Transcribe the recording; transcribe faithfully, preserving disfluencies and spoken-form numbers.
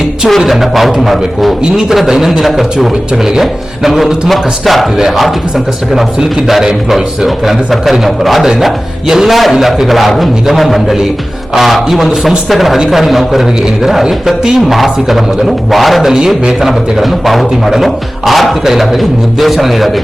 ಹೆಚ್ಚುವರಿ ದಂಡ ಪಾವತಿ ಮಾಡಬೇಕು. ಇನ್ನಿತರ ದೈನಂದಿನ ಖರ್ಚು ವೆಚ್ಚಗಳಿಗೆ ನಮಗೆ ಒಂದು ತುಂಬಾ ಕಷ್ಟ ಆಗ್ತಿದೆ, ಆರ್ಥಿಕ ಸಂಕಷ್ಟಕ್ಕೆ ನಾವು ಸಿಲುಕಿದ್ದಾರೆ ಎಂಪ್ಲಾಯೀಸ್, ಓಕೆ, ಅಂದ್ರೆ ಸರ್ಕಾರಿ ನೌಕರರು. ಆದ್ದರಿಂದ ಎಲ್ಲಾ ಇಲಾಖೆಗಳ ಹಾಗೂ ನಿಗಮ ಮಂಡಳಿ, ಆ, ಈ ಒಂದು ಸಂಸ್ಥೆಗಳ ಅಧಿಕಾರಿ ನೌಕರರಿಗೆ ಏನಿದೆ ಹಾಗೆ ಪ್ರತಿ ಮಾಸಿಕದ ಮೊದಲು ವಾರದಲ್ಲಿಯೇ ವೇತನ ಭತ್ಯೆಗಳನ್ನು ಪಾವತಿ ಮಾಡಲು ಆರ್ಥಿಕ ಇಲಾಖೆಗೆ ನಿರ್ದೇಶನ ನೀಡಬೇಕು.